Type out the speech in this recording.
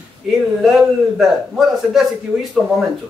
Illa al-ba. Mora se desiti u istom momentu.